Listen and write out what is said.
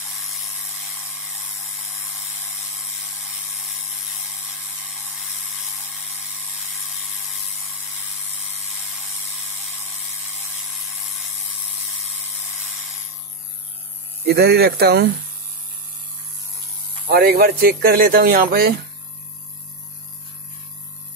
इधर ही रखता हूँ और एक बार चेक कर लेता हूँ यहाँ पे।